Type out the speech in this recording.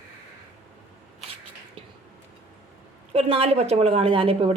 ഒരു 4 പച്ചമുളകാണ് ഞാനിപ്പോൾ ഇവിടെ.